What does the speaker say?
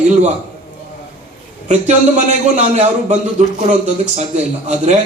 ಇಲ್ವಾ? ಪ್ರತಿಯೊಂದು ಮನೆಗೂ ನಾನು ಯಾರು ಬಂದು ದುಡ್ಡು ಕೊಡುವಂಥದ್ದಕ್ಕೆ ಸಾಧ್ಯ ಇಲ್ಲ. ಆದರೆ.